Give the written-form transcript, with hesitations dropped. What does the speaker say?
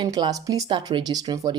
Class, please start registering for the